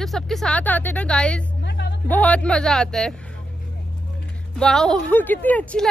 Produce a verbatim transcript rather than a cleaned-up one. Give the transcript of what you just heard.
जब सबके साथ आते हैं ना गाइस, बहुत मज़ा आता है। वाह, कितनी अच्छी।